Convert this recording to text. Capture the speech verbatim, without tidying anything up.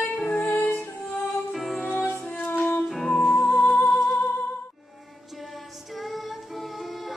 Just a